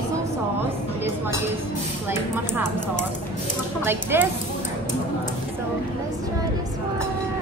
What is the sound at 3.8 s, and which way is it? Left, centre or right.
Speech, centre.